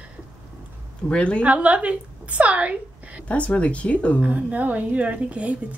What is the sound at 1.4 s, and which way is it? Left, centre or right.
A woman's voice, right.